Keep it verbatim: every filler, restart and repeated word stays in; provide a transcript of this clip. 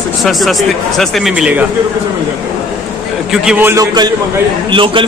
सस्ते सस्ते में मिलेगा, क्योंकि वो लोकल लोकल।